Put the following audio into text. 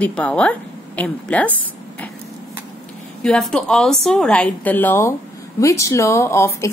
The power m plus n. You have to also write the law, which law of